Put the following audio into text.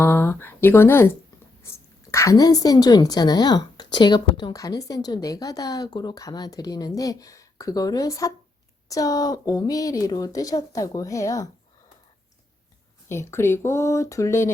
이거는 가는 센존 있잖아요. 제가 보통 가는 센존 4가닥으로 감아 드리는데 그거를 4.5mm로 뜨셨다고 해요. 예, 그리고 둘레는